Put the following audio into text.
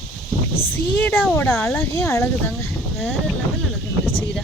சீடாவோட அழகே அழகுதாங்க, வேறு லெவல் அழகு இந்த சீடா.